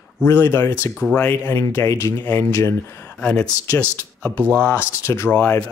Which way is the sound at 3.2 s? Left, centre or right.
Centre.